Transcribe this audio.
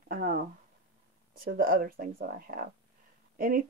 To the other things that I have.